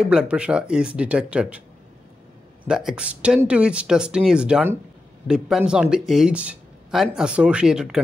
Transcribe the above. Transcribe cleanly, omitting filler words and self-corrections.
Blood pressure is detected. The extent to which testing is done depends on the age and associated